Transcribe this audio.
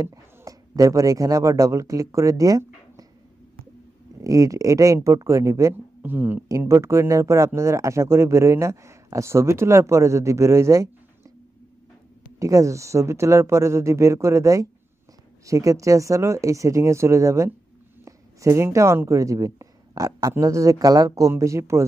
তারপর এখানে আবার ডাবল ক্লিক করে দিয়ে এটা ইম্পোর্ট করে নেবেন। ইম্পোর্ট করে নেওয়ার পর আপনাদের আশা করি বেরোয় না। আর ছবি তোলার পরে যদি বেরোয় যায়, ঠিক আছে, ছবি তোলার পরে যদি বের করে দেয়, সেক্ষেত্রে আসলে এই সেটিংয়ে চলে যাবেন, সেটিংটা অন করে দিবেন। আর আপনাদের যে কালার কম বেশি প্রয়োজন।